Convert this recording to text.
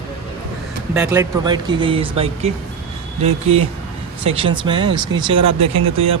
Backlight provide की गई है इस बाइक की, जो कि सेक्शंस में है। इसके नीचे अगर आप देखेंगे तो ये।